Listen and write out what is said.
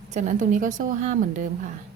จากนั้นตรงนี้ก็โซ่5เหมือนเดิมค่ะ